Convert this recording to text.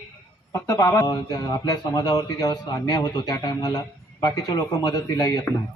फक्त बाबा आपल्या समाजावरती जेव्हा अन्याय होतो त्या टायमाला बाकीचे लोक मदतीला येत नाही.